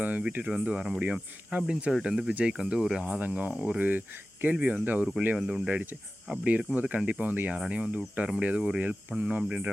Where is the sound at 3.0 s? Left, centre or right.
Right.